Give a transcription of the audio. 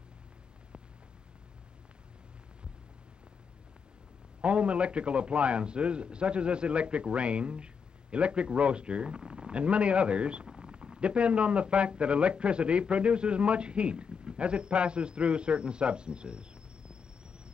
Home electrical appliances such as this electric range, electric roaster, and many others depend on the fact that electricity produces much heat as it passes through certain substances.